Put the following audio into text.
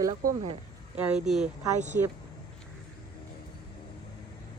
แล้วคุ้มให้ LED ถ่ายคลิป